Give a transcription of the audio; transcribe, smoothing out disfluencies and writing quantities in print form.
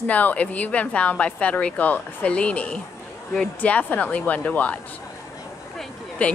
Know if you've been found by Federico Fellini, you're definitely one to watch. Thank you. Thank